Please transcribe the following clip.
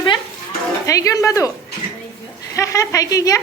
બેન, થઈ ગયું ને બધું? થાકી ગયા?